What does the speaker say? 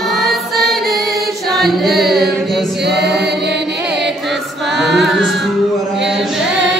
እማጸንሻለሁ ድንግል የኔ ተስፋ፣ የመንግስቱ ወራሽ።